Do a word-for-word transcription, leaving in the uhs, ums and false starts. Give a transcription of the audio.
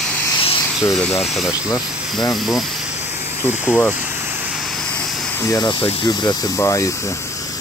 söyledi arkadaşlar. Ben bu turkuvaz yarasa gübresi bayisi.